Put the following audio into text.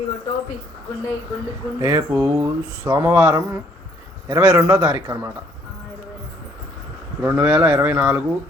టోపీ గుండె గుండె గుండె. రేపు సోమవారం 22వ తారీఖు అనమాట. 22. 2024.